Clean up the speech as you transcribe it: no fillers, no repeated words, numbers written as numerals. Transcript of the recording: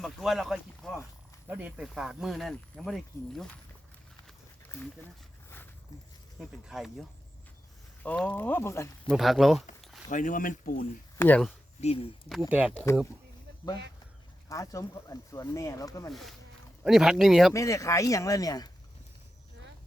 บักตัวเราค่อยคิดพ่อแล้วเด็ดไปฝากมือนั่นยังไม่ได้กินอยู่ กินกันนะ นี่เป็นไข่อยู่ โอ้บังอัน มึงผักแล้ว คอยนึกว่ามันปูน อหย่าง ดิน มันแตกเหือบ เบ้อ หาสมกับอันสวนแม่แล้วก็มัน อันนี้ผักนี่นี่ครับ ไม่ได้ขายอหย่างแล้วเนี่ย